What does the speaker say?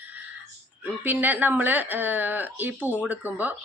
പിന്നെ നമ്മൾ ഈ പൂ കൊടുക്കുമ്പോൾ